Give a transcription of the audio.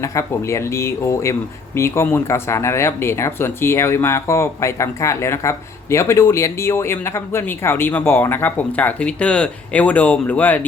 นะครับผมเหรียญ DOM มีข้อมูลข่าวสารอะไรอัปเดตนะครับส่วน GLMR ก็ไปตามคาดแล้วนะครับ เดี๋ยวไปดูเหรียญ DOM นะครับเพื่อนๆมีข่าวดีมาบอกนะครับผมจาก Twitter Everdome หรือว่า